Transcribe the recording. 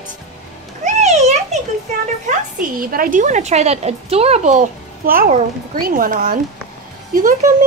Great, I think we found our Passy, but I do want to try that adorable flower green one on. You look amazing.